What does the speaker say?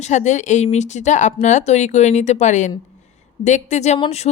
স্বাদের এই মিষ্টিটা আপনারা তৈরি করে নিতে পারেন। দেখতে যেমন।